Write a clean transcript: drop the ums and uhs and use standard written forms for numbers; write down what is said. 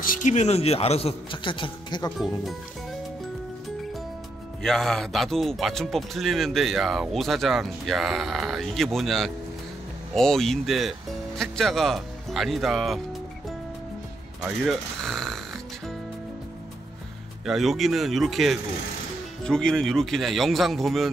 시키면은 이제 알아서 착착착 해갖고 오는 거고. 야, 나도 맞춤법 틀리는데, 야, 오사장, 야, 이게 뭐냐. 어인데 택자가 아니다. 아, 이래. 야, 여기는 이렇게 하고 저기는 이렇게 그냥 영상 보면.